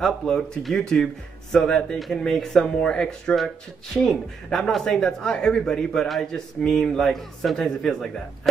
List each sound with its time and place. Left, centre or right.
0.0 s speech: centre